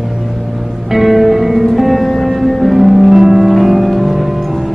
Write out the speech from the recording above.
(no speech)